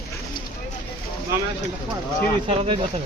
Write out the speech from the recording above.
সিঁড়ি ছাড়া যাইতেছে।